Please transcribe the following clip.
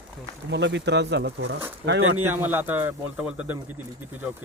तुम्हाला बी त्रास झाला थोडा. काय वाटतं? त्यांनी आम्हाला आता बोलता बोलता धमकी दिली की तुझ्या.